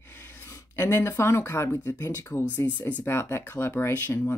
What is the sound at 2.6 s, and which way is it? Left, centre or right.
Speech, left.